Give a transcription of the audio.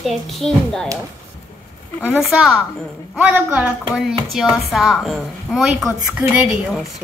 て金だよ。あのさ、窓からこんにちはさ、もう一個作れるよ。